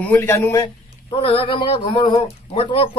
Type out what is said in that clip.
मुई ले जानु मैं। तोला यार मगा घुमर हो, मैं तो।